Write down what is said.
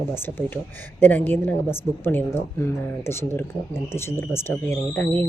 பஸ்ஸில் போயிட்டோம். தென் அங்கேருந்து நாங்கள் பஸ் புக் பண்ணியிருந்தோம் திருச்செந்தூருக்கு. தென் திருச்செந்தூர் பஸ் ஸ்டாப்பில் இறங்கிட்டு அங்கேயும்.